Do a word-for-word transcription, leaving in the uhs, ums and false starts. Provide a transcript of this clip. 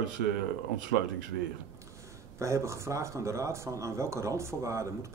Geluidsontsluitingswegen. Wij hebben gevraagd aan de raad van aan welke randvoorwaarden moet